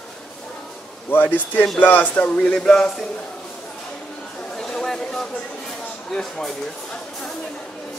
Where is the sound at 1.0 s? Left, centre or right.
Left; by 3.0 s centre.